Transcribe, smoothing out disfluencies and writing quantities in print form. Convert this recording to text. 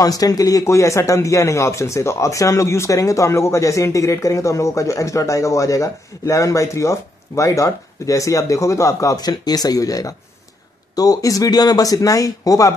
Constant के लिए कोई ऐसा टर्म दिया नहीं ऑप्शन से, तो ऑप्शन हम लोग यूज करेंगे तो हम लोगों का जैसे इंटीग्रेट करेंगे तो हम लोगों का जो एक्स डॉट आएगा वो आ जाएगा 11/3 of Y dot. तो जैसे ही आप देखोगे तो आपका ऑप्शन ए सही हो जाएगा। तो इस वीडियो में बस इतना ही। होप आप।